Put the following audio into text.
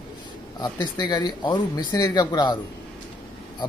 त्यस्तै गरी अरू मेसिनरीका कुराहरू।